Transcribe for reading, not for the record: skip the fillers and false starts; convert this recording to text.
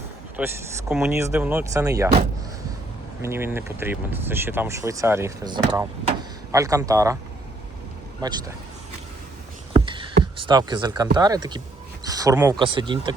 Хтось скомуніздив, ну це не я. Мені він не потрібен. Це ще там в Швейцарії хтось забрав. Алькантара. Бачите? Вставки з алькантари, такі формовка сидінь.